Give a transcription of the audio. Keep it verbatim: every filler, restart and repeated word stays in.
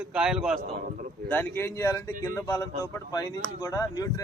కాయలు కోస్తాం. దానికి ఏం చేయాలంటే కింద బలంతో పాటు పైనుంచి కూడా న్యూట్రి.